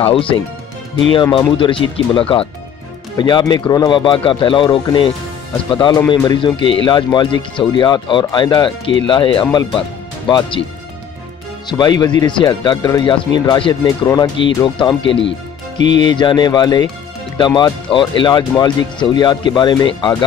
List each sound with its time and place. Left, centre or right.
0.0 s speech: centre
11.7 s speech: centre